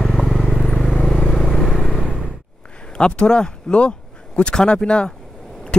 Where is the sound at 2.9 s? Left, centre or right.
Left.